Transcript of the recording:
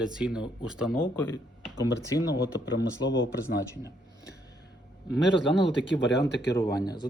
Вентиляційною установкою комерційного та промислового призначення. Ми розглянули такі варіанти керування. За